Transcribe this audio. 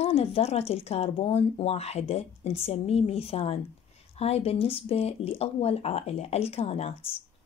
كانت ذرة الكربون واحدة نسميه ميثان. هاي بالنسبة لأول عائلة الكانات.